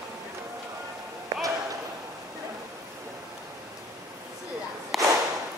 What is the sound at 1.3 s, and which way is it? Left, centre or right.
Basketball bounce, right.